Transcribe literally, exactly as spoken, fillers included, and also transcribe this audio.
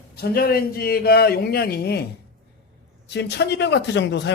전자레인지가 용량이 지금 천이백 와트 정도 사용.